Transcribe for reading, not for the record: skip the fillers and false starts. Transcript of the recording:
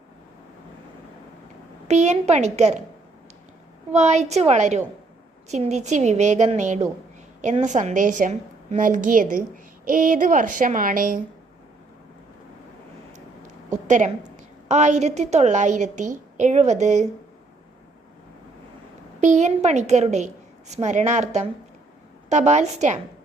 PN Panicker വായിച്ചു വളരൂ, ചിന്തിച്ച് വിവേകം നേടൂ എന്ന സന്ദേശം നൽകിയത് ഏത് വർഷമാണ്? ഉത്തരം 1970. PN പണിക്കരുടെ സ്മരണാർത്ഥം തപാൽ സ്റ്റാമ്പ്.